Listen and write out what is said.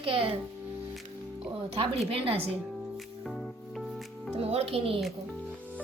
કે થાબડી પેંડા છે, તમે ઓળખી નહીં શકો.